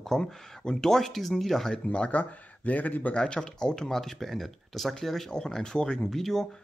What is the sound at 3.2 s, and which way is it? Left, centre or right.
Speech, centre.